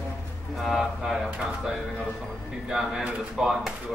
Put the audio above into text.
Hey, I can't say anything. I just want to keep going, man, and just fight and see what